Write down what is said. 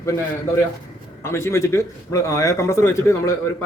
പിന്നെ എന്താ പറയുക, ആ മെഷീൻ വെച്ചിട്ട് നമ്മൾ എയർ കംപ്രസർ വെച്ചിട്ട് നമ്മൾ ഒരു